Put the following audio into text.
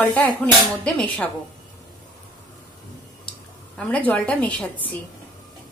জলটা এখন এর মধ্যে মেশাবো। আমরা জলটা মেশাচ্ছি।